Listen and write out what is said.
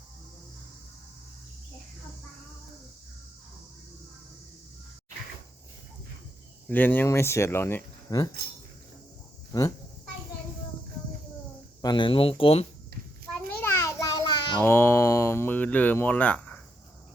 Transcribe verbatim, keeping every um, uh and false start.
เรียนยังไม่เสร็จเหรอเนี่ยฮะ ฮะ ไปเป็นวงกลมอยู่ ปันเห็นวงกลม มันไม่ได้ลายลาย อ๋อ มือเลอะหมดละ